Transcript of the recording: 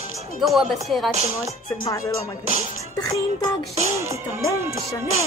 גרוע בזכירת שמות. זה מה זה לא מגניב. תכין תגשים, תתאמן, תשנה.